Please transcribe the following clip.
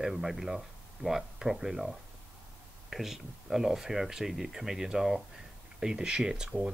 Ever made me laugh, like properly laugh, because a lot of female comedians are either shit or